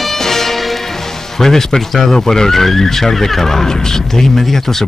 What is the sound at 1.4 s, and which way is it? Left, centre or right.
Speech, centre.